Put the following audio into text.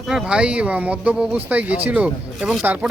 আপনার ভাই মদ্যপ অবস্থায় গেছিল এবং তারপরে।